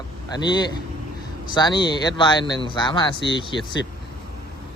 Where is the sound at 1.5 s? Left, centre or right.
Centre.